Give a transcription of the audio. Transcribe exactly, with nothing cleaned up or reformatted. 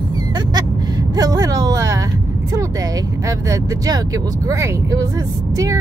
The little uh, tilde of the, the joke. It was great. It was hysterical.